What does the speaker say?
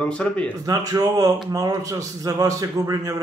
Srbije. Znači ovo maločas za vas je gubljenje vremena.